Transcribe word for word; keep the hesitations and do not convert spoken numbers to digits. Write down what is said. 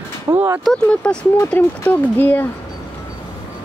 О, а тут мы посмотрим, кто где.